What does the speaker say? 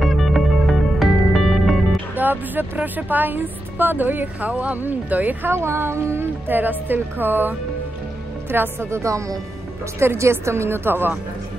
Dobrze, proszę Państwa, dojechałam. Teraz tylko trasa do domu, 40-minutowa.